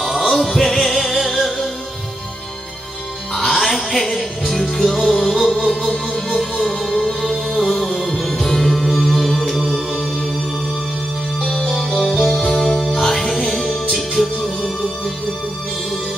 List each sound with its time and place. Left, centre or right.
0.0 s music: centre
3.3 s music: centre
6.0 s music: centre
6.8 s music: centre
11.4 s music: centre